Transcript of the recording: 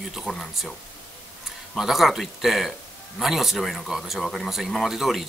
いうところなんですよ。だからといって何をすればいいのか私は分かりません。今まで通り。